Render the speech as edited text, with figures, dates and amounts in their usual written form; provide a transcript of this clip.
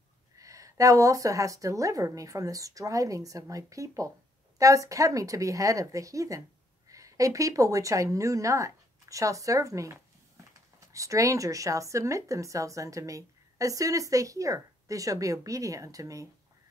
Thou also hast delivered me from the strivings of my people. Thou hast kept me to be head of the heathen. A people which I knew not shall serve me. Strangers shall submit themselves unto me. As soon as they hear, they shall be obedient unto me.